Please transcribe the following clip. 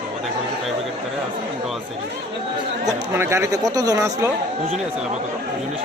তো দেখা হয়েছে ফায়ার ব্রিগেড তারা আছে, আমরাও আছে এখানে। মানে গাড়িতে কতজন আসলো? দুজনেই আছে আপাতত, দুজনেই।